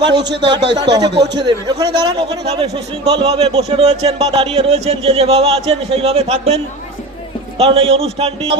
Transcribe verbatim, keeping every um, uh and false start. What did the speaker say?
পৌঁছে দেওয়ার দায়িত্ব তার কাছে আমাদের। পৌঁছে দেবে। ওখানে দাঁড়ান, ওখানে ভাবে সুশৃঙ্খল ভাবে বসে রয়েছেন বা দাঁড়িয়ে রয়েছেন, যে যেভাবে আছেন সেইভাবে থাকবেন, কারণ এই অনুষ্ঠানটি।